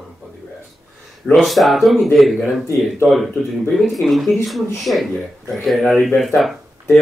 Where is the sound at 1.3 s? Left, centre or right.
Centre.